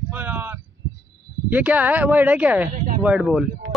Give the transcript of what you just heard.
ये क्या है, वाइड है क्या है? Wide ball.